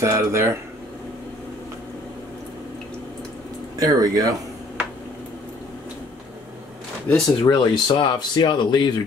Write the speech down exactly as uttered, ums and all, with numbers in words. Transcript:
Out of there. There we go. This is really soft. See how the leaves are